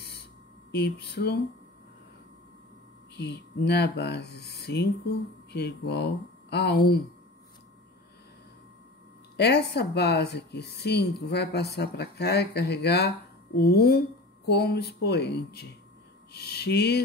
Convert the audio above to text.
Y, que na base 5, que é igual a 1. Essa base aqui, 5, vai passar para cá e carregar o 1 como expoente. X.